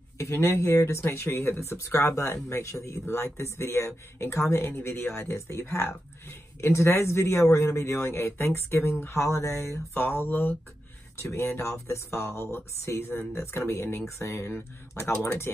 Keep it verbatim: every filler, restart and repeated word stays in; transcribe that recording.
If you're new here, just make sure you hit the subscribe button, make sure that you like this video, and comment any video ideas that you have. In today's video, we're gonna be doing a Thanksgiving holiday fall look to end off this fall season that's gonna be ending soon. Like, I want it to